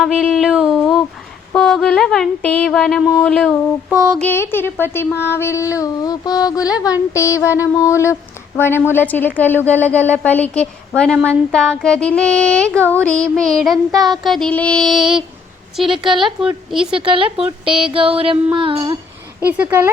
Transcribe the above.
విల్లు పోగుల వంటి వనములు, పోగే తిరుపతి మావిల్లు పోగుల వంటి వనములు. వనముల చిలుకలు గలగల పలికే వనమంతా కదిలే గౌరీ మేడంతా కదిలే. చిలుకల ఇసుకల పుట్టే గౌరమ్మ ఇసుకల.